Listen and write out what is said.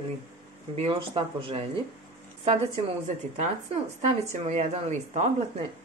Ili bilo šta po želji. Sada ćemo uzeti tacnu, stavit ćemo jedan list oblatne.